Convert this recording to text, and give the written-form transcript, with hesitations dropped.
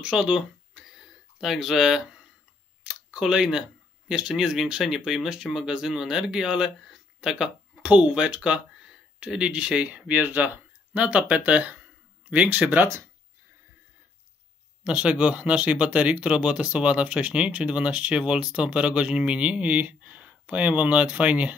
Przodu. Także kolejne, jeszcze nie zwiększenie pojemności magazynu energii, ale taka połóweczka, czyli dzisiaj wjeżdża na tapetę większy brat naszej baterii, która była testowana wcześniej, czyli 12 V 100 Ah mini i powiem wam, nawet fajnie.